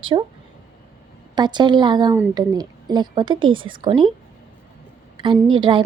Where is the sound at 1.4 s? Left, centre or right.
Centre.